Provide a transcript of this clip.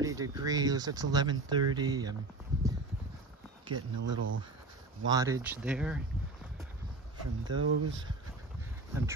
Degrees, it's 11:30. I'm getting a little wattage there from those. I'm